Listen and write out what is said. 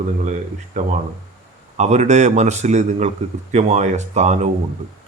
നിങ്ങളെ ഇഷ്ടമാണ്. അവരുടെ മനസ്സിൽ നിങ്ങൾക്ക് കൃത്യമായ സ്ഥാനവുമുണ്ട്.